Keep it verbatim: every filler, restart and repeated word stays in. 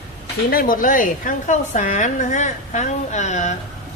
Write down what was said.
ซีลได้หมดเลย ทั้งข้าวสารนะฮะ ทั้งอ่า